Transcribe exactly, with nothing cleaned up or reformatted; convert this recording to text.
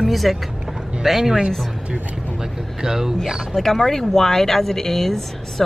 Music. Yeah, but anyways, going through people like a ghost. Yeah, like I'm already wide as it is, so.